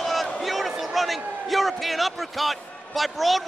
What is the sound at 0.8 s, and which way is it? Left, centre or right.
Speech, centre.